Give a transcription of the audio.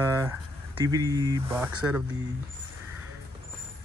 DVD box set of the